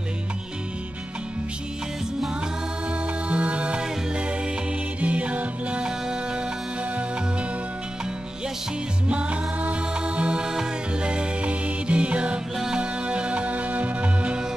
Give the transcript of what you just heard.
Lately, she is my lady of love. Yes, she's my lady of love.